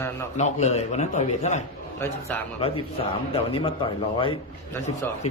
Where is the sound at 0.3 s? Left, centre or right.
Left.